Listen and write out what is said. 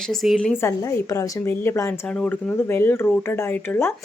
പക്ഷേ സീഡ്ലിങ്സ് അല്ല, ഇപ്രാവശ്യം വലിയ പ്ലാന്റ്സ് ആണ് കൊടുക്കുന്നത്. വെൽ റൂട്ടഡ് ആയിട്ടുള്ള.